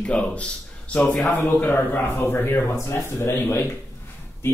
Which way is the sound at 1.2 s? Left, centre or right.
Left.